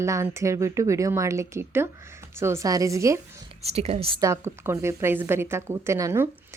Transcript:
ಅಂತ ಹೇಳಿಬಿಟ್ಟು video ಮಾಡಲಿಕ್ಕಿಟ್ಟು, so ಸ್ಯಾರೀಸ್ಗೆ stickers ಕೂತ್ಕೊಂಡ್ವಿ. Price ಬರಿತಾ ಕೂತೆ ನಾನು.